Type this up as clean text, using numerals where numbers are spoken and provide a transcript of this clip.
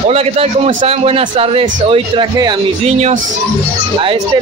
Hola, ¿qué tal? ¿Cómo están? Buenas tardes. Hoy traje a mis niños a este